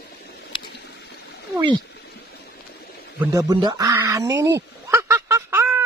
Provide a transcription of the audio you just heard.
Wih, benda-benda aneh nih.